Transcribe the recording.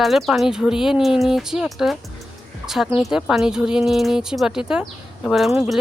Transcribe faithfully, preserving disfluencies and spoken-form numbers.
ডালে পানি ঝরিয়ে নিয়ে নিয়েছি, একটা ছাঁকনিতে পানি ঝরিয়ে নিয়ে নিয়েছি বাটিতে। এবার আমি।